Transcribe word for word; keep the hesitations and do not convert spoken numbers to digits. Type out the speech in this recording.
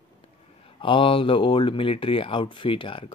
All the old military outfit are.